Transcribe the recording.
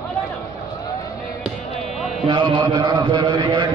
کیا بات ہے رانا صاحب، ویری گڈ۔